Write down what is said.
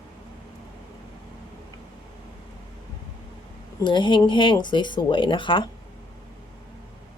เนื้อแห้งๆสวยๆนะคะ